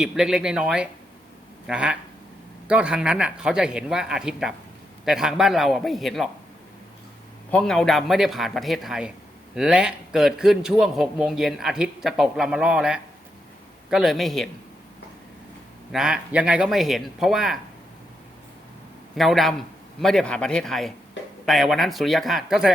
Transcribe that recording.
บเล็กๆน้อยๆนะฮะ ก็ทางนั้นอ่ะเขาจะเห็นว่าอาทิตย์ดับ แต่ทางบ้านเราอ่ะไม่เห็นหรอก เพราะเงาดำไม่ได้ผ่านประเทศไทย และเกิดขึ้นช่วง6 โมงเย็นอาทิตย์จะตกลำมาล่อแล้ว ก็เลยไม่เห็น นะฮะยังไงก็ไม่เห็น เพราะว่า เงาดำไม่ได้ผ่านประเทศไทย แต่วันนั้นสุริยคราสก็แสดง